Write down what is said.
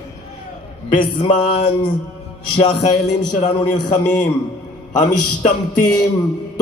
בזמן שהחיילים שלנו נלחמים, המשתמטים.